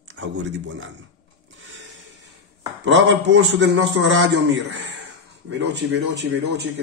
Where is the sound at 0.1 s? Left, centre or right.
Right.